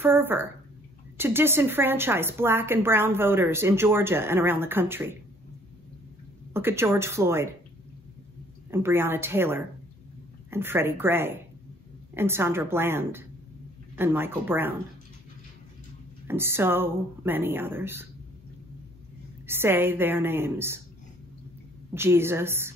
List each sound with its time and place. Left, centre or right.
0.0 s a woman's voice: centre
6.5 s a woman's voice: centre
8.6 s a woman's voice: centre
16.3 s a woman's voice: centre
19.4 s a woman's voice: centre
21.9 s a woman's voice: centre